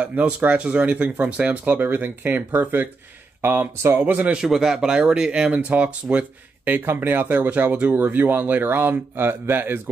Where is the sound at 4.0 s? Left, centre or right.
Right.